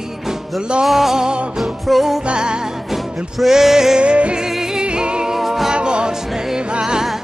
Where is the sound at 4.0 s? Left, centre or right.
Right.